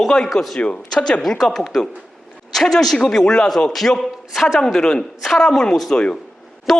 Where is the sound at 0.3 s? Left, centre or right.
Centre.